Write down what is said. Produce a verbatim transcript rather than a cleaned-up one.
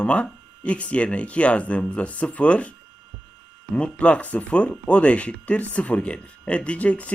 Zaman x yerine iki yazdığımızda sıfır mutlak sıfır, o da eşittir sıfır gelir. E diyeceksin.